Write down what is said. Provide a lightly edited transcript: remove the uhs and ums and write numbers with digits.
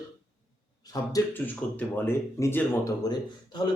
Subject choose করতে বলে নিজের মতো করে, তাহলে।